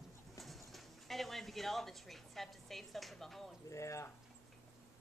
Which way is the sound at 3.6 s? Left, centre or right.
Left.